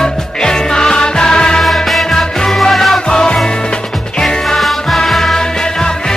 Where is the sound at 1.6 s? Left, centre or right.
Centre.